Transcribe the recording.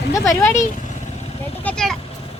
എന്താ പരിപാടി?